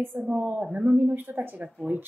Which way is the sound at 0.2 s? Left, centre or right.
Right.